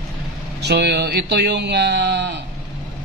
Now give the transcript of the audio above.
So ito yung